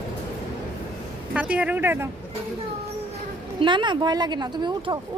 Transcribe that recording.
হাতি হারে উঠাই দাও। না না, ভয় লাগে না, তুমি উঠো।